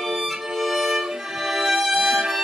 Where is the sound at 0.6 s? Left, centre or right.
Centre.